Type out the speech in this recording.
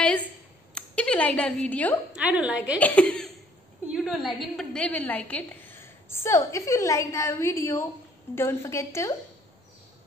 Guys, if you liked our video, I don't like it. You don't like it, but they will like it. So if you liked our video, don't forget to.